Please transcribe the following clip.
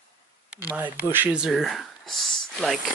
My bushes are like